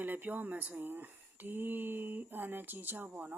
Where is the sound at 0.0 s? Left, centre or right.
Right.